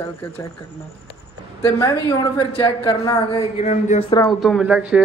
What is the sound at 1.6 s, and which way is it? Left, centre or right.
A woman's voice, centre.